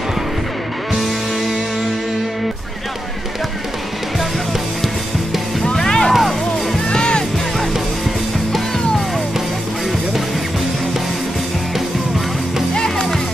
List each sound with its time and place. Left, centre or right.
5.8 s music: left
12.7 s music: left